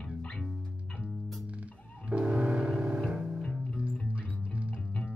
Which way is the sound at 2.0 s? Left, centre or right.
Right.